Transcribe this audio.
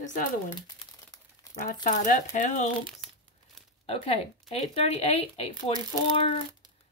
This other one. Right side up helps. Okay, 838, 844.